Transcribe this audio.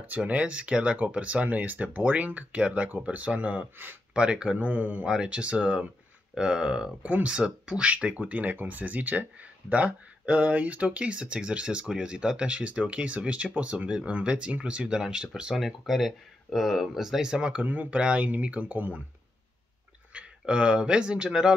Interacționezi, chiar dacă o persoană este boring, chiar dacă o persoană pare că nu are cum să puște cu tine, cum se zice, da? Este ok să-ți exersezi curiozitatea și este ok să vezi ce poți să înveți inclusiv de la niște persoane cu care îți dai seama că nu prea ai nimic în comun. Vezi, în general,